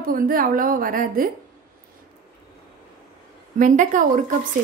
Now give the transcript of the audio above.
வந்து அவ்வளோவா வராது. வெண்டைக்காய் 1 கப்.